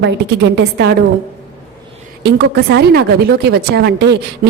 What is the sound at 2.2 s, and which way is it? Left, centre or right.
A woman's voice, right.